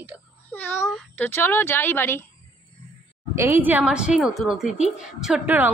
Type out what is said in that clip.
তো চলো যাই বাড়ি। এই যে আমার সেই নতুন অতিথি, ছোট্ট।